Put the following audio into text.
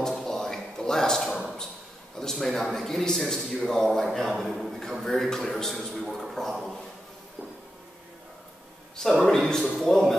Multiply the last terms. Now this may not make any sense to you at all right now, but it will become very clear as soon as we work a problem. So we're going to use the FOIL method.